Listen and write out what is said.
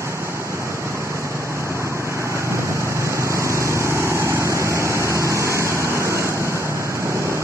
(no speech)